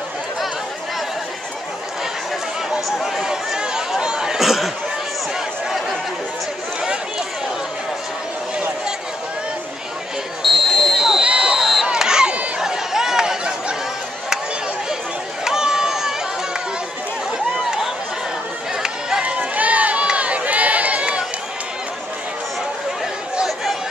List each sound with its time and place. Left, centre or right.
3.0 s chatter: centre
10.4 s a sound: centre
11.1 s a sound: centre
11.6 s crowd: centre
12.5 s chatter: centre
15.4 s a sound: centre
18.8 s run: centre
19.2 s run: right
23.4 s chatter: centre